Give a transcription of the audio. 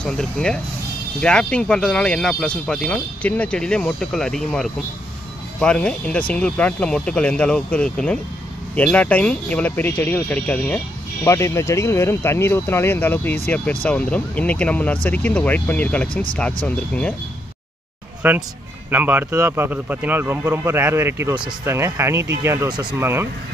வந்திருக்குங்க. கிராஃப்டிங் பண்ணுறதுனால என்ன ப்ளஸ்ன்னு பார்த்தீங்கன்னா சின்ன செடியிலே மொட்டுக்கள் அதிகமாக இருக்கும். பாருங்கள், இந்த சிங்கிள் பிளான்ட்டில் மொட்டுக்கள் எந்த அளவுக்கு இருக்குன்னு. எல்லா டைமும் இவ்வளோ பெரிய செடிகள் கிடைக்காதுங்க. பட் இந்த செடிகள் வெறும் தண்ணீர் ஊற்றினாலே இந்த அளவுக்கு ஈஸியாக பெருசாக வந்துடும். இன்றைக்கி நம்ம நர்சரிக்கு இந்த ஒயிட் பன்னீர் கலெக்ஷன் ஸ்டாக்ஸ் வந்திருக்குங்க. ஃப்ரெண்ட்ஸ், நம்ம அடுத்ததாக பார்க்குறது பார்த்தீங்கன்னா ரொம்ப ரொம்ப rare variety roses தாங்க. Honey design ரோசஸ்ம்பாங்க.